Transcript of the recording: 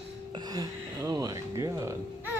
Oh my god.